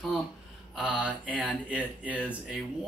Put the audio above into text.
And it is a